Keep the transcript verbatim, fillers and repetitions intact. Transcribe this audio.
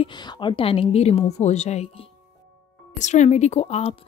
और टैनिंग भी रिमूव हो जाएगी। इस रेमेडी को आप।